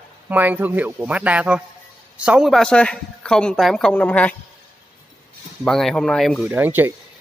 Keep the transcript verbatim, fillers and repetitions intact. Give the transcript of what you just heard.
Mang thương hiệu của Mazda thôi. sáu mươi ba C không tám không năm hai. Và ngày hôm nay em gửi đến anh chị.